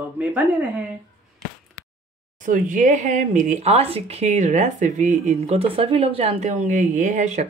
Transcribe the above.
में बने रहें। तो ये है मेरी आज की रेसिपी, इनको तो सभी लोग जानते होंगे। ये है।